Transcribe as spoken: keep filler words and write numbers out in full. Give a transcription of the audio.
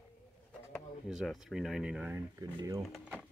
He's at three ninety-nine. Good deal.